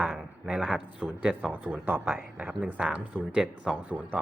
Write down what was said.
างในรหัส 0720 ต่อไปนะครับ 130720 ต่อ